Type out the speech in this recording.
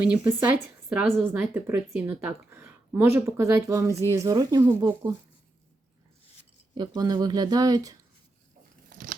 Мені писати, зразу знайте про ціну. Так, можу показати вам зі зворотнього боку, як вони виглядають.